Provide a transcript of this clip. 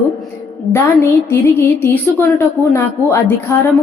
దాన్ని తిరిగి తీసుకొనుటకు నాకు అధికారము.